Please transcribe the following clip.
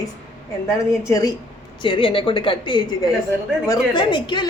എന്താണ് നീ cherry cherry എന്നെ കൊണ്ട് കട്ട് ചെയ്യിച്ചു guys. വെറുതെ വെറുതെ നിൽക്കുവല്ലേ.